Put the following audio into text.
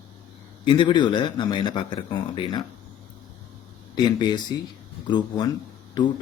இந்த வீடியோவில் நம்ம என்ன பார்க்க இருக்கோம் அப்படின்னா, TNPSC group 1, 2.